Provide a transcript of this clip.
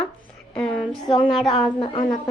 Size onları da anlatmak.